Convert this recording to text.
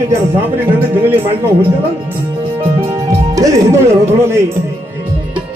જ્યારે સાંભળી નંદ જંગલી માલમાં હોતા ને, હિંદોળે રોથડો લઈ.